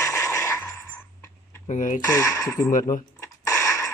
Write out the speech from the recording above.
Mình ấy chơi cực kỳ mượt luôn.